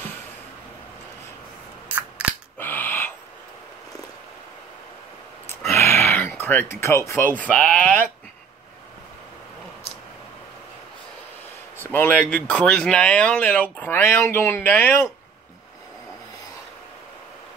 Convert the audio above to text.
Crack the Colt 45. Some on that good Chris now, that old crown going down.